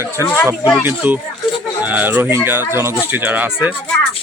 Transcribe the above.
দেখছেন সবগুলো কিন্তু রোহিঙ্গা জনগোষ্ঠী যারা আছে।